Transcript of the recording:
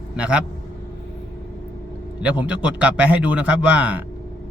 นะครับ เดี๋ยวผมจะกดกลับไปให้ดูนะครับว่า